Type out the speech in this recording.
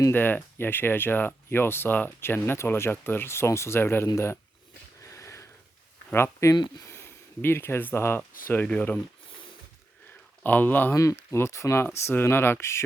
De yaşayacağı yolsa cennet olacaktır sonsuz evlerinde. Rabbim, bir kez daha söylüyorum. Allah'ın lütfuna sığınarak.